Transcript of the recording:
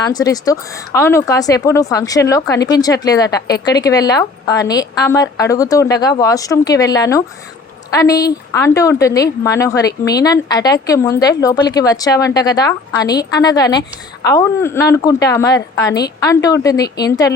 Answer ఇస్తూ, అవును కాసేపు నువ్వు ఫంక్షన్లో కనిపించట్లేదట, ఎక్కడికి వెళ్ళావు అని అమర్ అడుగుతూ ఉండగా వాష్రూమ్కి వెళ్ళాను అని అంటూ ఉంటుంది మనోహరి. మీనన్ అటాక్కి ముందే లోపలికి వచ్చావంట కదా అని అనగానే అవును అనుకుంటా అమర్ అని అంటూ ఉంటుంది. ఇంతలో.